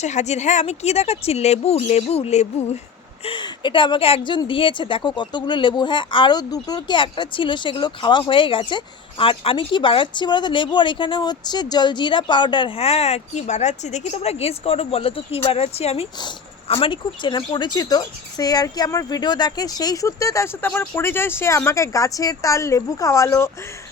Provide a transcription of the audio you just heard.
হাজির। হ্যাঁ, আমি কি দেখাচ্ছি? লেবু, লেবু, লেবু। এটা আমাকে একজন দিয়েছে, দেখো কতগুলো লেবু। হ্যাঁ, আরও দুটোর কি একটা ছিল, সেগুলো খাওয়া হয়ে গেছে। আর আমি কি বানাচ্ছি বলো তো? লেবু, আর এখানে হচ্ছে জলজিরা পাউডার। হ্যাঁ, কি বানাচ্ছি দেখি তোমরা গেস করো, বলো তো কী বানাচ্ছি আমি। আমারই খুব চেনা পরিচিত, সে আর কি আমার ভিডিও দেখে, সেই সূত্রে তার সাথে আমার পরিচয়। সে আমাকে গাছের তার লেবু খাওয়ালো।